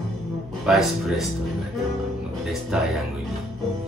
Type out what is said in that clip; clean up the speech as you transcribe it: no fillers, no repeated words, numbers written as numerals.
Vice Press と言われたレスター・ヤングに。